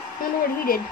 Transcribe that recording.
I wonder what he did.